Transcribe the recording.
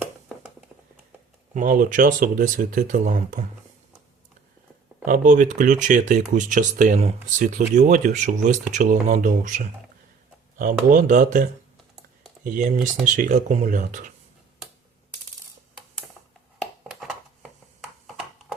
Мало часу буде світити лампа. Або відключити якусь частину світлодіодів, щоб вистачило надовше. Або дати ємнісніший акумулятор.